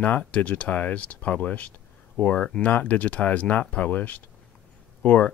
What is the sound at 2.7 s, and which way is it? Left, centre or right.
Speech, left.